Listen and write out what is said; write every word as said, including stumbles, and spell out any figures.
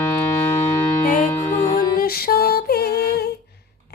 এখন সবে।